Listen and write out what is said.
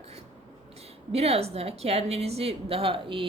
Biraz da kendinizi daha iyi.